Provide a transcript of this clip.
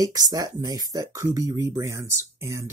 Makes that knife that Kubey rebrands and